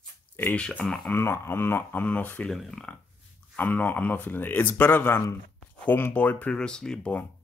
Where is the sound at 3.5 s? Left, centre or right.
Left; by 7.1 s centre.